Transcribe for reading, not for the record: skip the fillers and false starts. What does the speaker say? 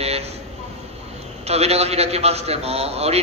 です。扉が開きましても降り